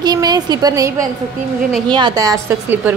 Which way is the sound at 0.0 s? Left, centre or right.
Centre.